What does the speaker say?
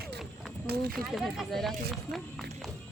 ও পিছে ফেটে যায়, রাখি না।